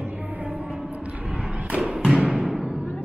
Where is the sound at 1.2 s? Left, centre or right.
Centre.